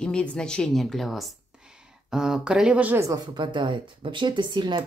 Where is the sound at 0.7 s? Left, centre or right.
Centre.